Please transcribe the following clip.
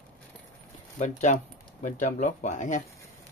Bên trong lót vải ha.